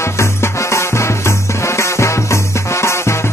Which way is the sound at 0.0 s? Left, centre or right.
Left.